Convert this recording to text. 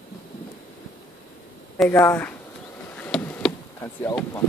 Egal. Kannst du ja auch machen.